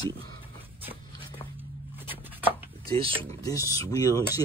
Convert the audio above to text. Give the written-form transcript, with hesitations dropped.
This wheel, you see